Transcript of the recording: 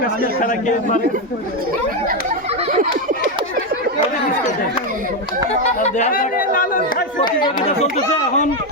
আজকের খেলা কে পারে। দেখা যাক, প্রতিযোগিতা চলতেছে এখন।